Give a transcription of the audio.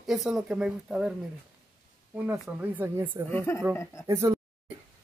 Eso es lo que me gusta ver, mire. Una sonrisa en ese rostro. Eso es.